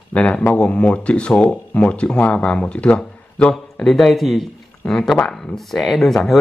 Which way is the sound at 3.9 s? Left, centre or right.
Centre.